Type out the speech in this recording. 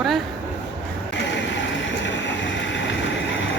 Море.